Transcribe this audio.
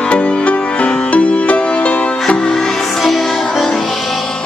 I still believe.